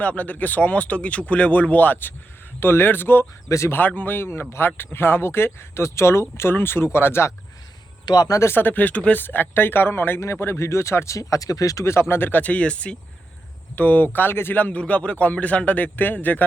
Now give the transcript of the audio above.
আপনাদেরকে সমস্ত কিছু খুলে বলবো আজ। তো let's go, বেশি ভাট ভাট না বকে তো চলুন শুরু করা যাক। তো আপনাদের সাথে face to face একটাই কারণ, অনেক দিনের পরে ভিডিও ছাড়ছি, আজকে face to face আপনাদের কাছেই এসেছি। তো কাল গেছিলাম দুর্গাপুরে কম্পিটিশানটা দেখতে, যেখানে।